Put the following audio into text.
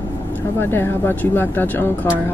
How about that? How about you locked out your own car?